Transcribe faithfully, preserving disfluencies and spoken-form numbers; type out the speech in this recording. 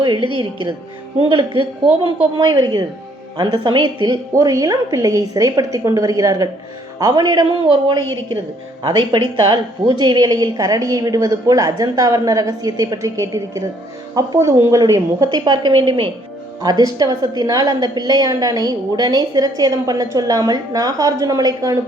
எழுதியிருக்கிறது. உங்களுக்கு கோபம் கோபமாய் வருகிறது. அந்த சமயத்தில் ஒரு இளம் பிள்ளையை சிறைப்படுத்தி கொண்டு வருகிறார்கள். அவனிடமும் ஒரு ஓலை இருக்கிறது. அதை படித்தால் பூஜை வேளையில் கரடியை விடுவது போல் அஜந்தாவர்ண ரகசியத்தை பற்றி கேட்டிருக்கிறது. அப்போது உங்களுடைய முகத்தை பார்க்க வேண்டுமே. அதிர்ஷ்டவசத்தினால் அந்த பிள்ளையாண்டானை உடனே சிரச்சேதம் பண்ண சொல்லாமல் நாகார்ஜுனமலைக்கு அனுப்ப.